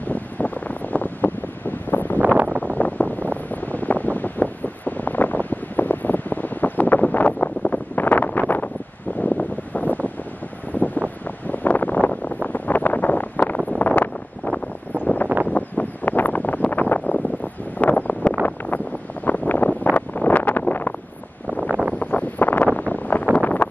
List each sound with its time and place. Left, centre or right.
0.1 s wind noise: left
2.1 s wind noise: right
2.6 s wind noise: left
8.3 s wind: left
9.2 s wind noise: left
11.2 s wind noise: left
15.5 s wind: left
17.7 s vehicle: left
19.2 s wind noise: left
21.6 s wind noise: right
21.9 s wind noise: left
23.3 s a sound: left